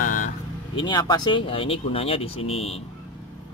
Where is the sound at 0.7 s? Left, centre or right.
Centre.